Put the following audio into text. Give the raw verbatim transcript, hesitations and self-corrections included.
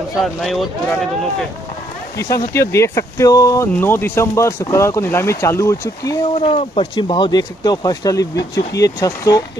अनुसार नए और पुराने दोनों के। किसान साथियों देख सकते हो नौ दिसंबर शुक्रवार को नीलामी चालू हो चुकी है और पर्ची भाव देख सकते हो फर्स्ट वाली बिक चुकी है छह सौ।